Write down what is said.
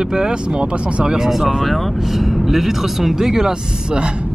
GPS, bon on va pas s'en servir, ça sert à rien. Les vitres sont dégueulasses.